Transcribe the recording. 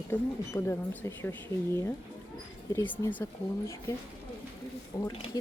Тому і подивимося, що ще є. Різні заколочки.